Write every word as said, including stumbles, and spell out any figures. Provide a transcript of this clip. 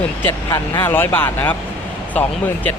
เจ็ดพันห้าร้อย บาทนะครับ สองหมื่นเจ็ด